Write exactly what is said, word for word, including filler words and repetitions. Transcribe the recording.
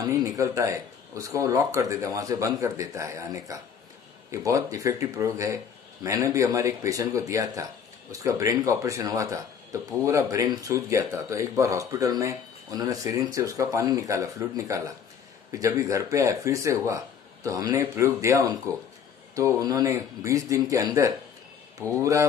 निकलता है उसको लॉक कर देता है, वहाँ से बंद कर देता है आने का। ये बहुत इफेक्टिव प्रयोग है। मैंने भी हमारे एक पेशेंट को दिया था, उसका ब्रेन का ऑपरेशन हुआ था तो पूरा ब्रेन सूज गया था। तो एक बार हॉस्पिटल में उन्होंने सिरिंज से उसका पानी निकाला, फ्लूइड निकाला। फिर जब भी घर पे आया फिर से हुआ तो हमने प्रयोग दिया उनको, तो उन्होंने बीस दिन के अंदर पूरा।